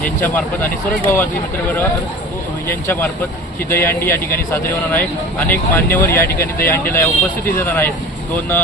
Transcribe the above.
यांच्यामार्फत आणि सुरेश भाऊ वाजगे मित्रपरिवार यांच्यामार्फत ही दहीहंडी या ठिकाणी साजरी होणार आहे. अनेक मान्यवर या ठिकाणी दहीहंडीला उपस्थिती देणार आहेत. दोन.